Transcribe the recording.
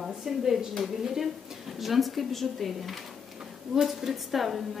Синдей Джевелери, женская бижутерия. В лоте представлено